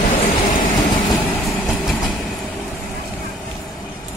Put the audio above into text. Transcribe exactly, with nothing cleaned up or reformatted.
(no speech)